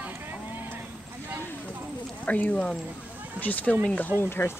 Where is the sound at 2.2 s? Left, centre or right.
Centre.